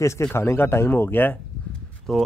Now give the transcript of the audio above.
इसके खाने का टाइम हो गया है, तो।